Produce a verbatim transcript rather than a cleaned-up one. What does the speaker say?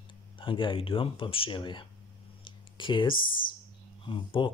هەنگاوی دووەم بەم شێوەیە. Kiss.